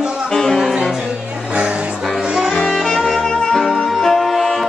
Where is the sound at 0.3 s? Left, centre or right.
Centre.